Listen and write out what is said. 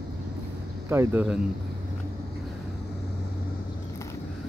盖得很。